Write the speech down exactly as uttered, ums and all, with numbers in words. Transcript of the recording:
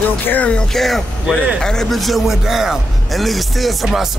You don't care, you don't care. What? Yeah. And that bitch just went down. And niggas still talking about some.